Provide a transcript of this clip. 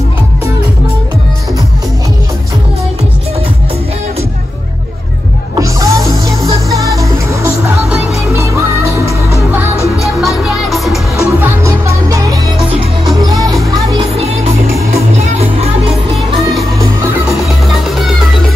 Это не больно и человечки. Хочется так, чтобы не мимо, вам не понять, вам не поверить, не объяснить, необъяснимо, вам не догнать.